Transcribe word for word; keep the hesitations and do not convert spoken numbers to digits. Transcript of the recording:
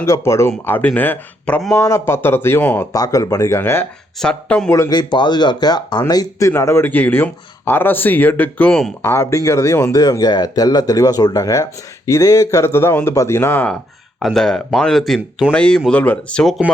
வழங்கப்படும் அப்படின்னு பிரமாண பத்திரத்தையும் தாக்கல் பண்ணியிருக்காங்க. சட்டம் ஒழுங்கை பாதுகாக்க அனைத்து நடவடிக்கைகளையும் அரசு எடுக்கும் அப்படிங்கிறதையும் வந்து அவங்க தெள்ள தெளிவாக சொல்லிட்டாங்க. இதே கருத்தை தான் வந்து பார்த்திங்கன்னா அந்த மாநிலத்தின் துணை முதல்வர் சிவகுமார்.